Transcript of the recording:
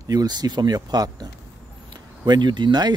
you will see from your partner. When you deny